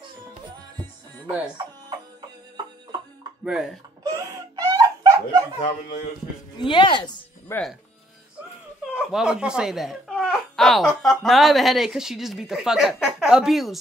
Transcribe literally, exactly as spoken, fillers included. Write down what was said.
Bruh. Bruh. They be commenting on your shit. Yes. Bruh. Why would you say that? Oh, now I have a headache because she just beat the fuck up. Abuse.